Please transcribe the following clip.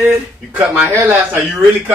You cut my hair last night. You really cut.